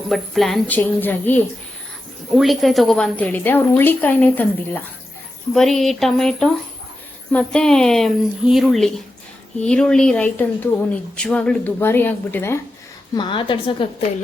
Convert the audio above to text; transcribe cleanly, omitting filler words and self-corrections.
But plan change ಆಗಿ ಹುಳ್ಳಿಕಾಯಿ ತೊಗೊಬಾ ಅಂತ ಹೇಳಿದ್ದೆ. ಅವ್ರು ಹುಳ್ಳಿಕಾಯಿನೇ ತಂದಿಲ್ಲ, ಬರೀ ಟೊಮೆಟೊ ಮತ್ತು ಈರುಳ್ಳಿ. ಈರುಳ್ಳಿ ರೈಟ್ ಅಂತೂ ನಿಜವಾಗ್ಲೂ ದುಬಾರಿ ಆಗಿಬಿಟ್ಟಿದೆ, ಮಾತಾಡ್ಸೋಕ್ಕಾಗ್ತಾ ಇಲ್ಲ.